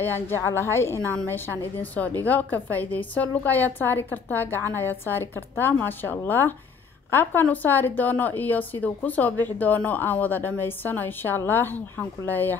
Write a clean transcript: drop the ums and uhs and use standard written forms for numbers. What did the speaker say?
Ayaan jeclahay inaan meeshaan idinsoo dhigo, ka faa-iideyso. Lug ayaad saari kartaa, gacan ayaad saari kartaa, maasha Allah. Qaabkan u saari doono iyo siduu kusoo bixi doono aan wada dhamaysano, insha Allah. Waxaan ku leeyahay.